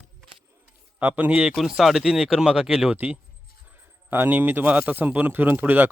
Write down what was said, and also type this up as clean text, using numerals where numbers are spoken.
आपण ही एकूण 3.5 एकर मका केली होती आणि मी तुम्हाला आता संपूर्ण फिरून थोडी दाखव.